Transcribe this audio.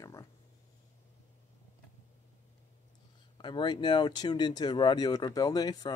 Camera. I'm right now tuned into Radio Rebelde from